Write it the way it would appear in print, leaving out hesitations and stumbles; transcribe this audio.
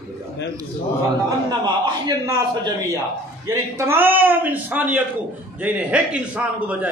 فکأنما احیا الناس جمیعا، یعنی تمام انسانیت کوں جئیں نے ہک انسان کوں بچائے۔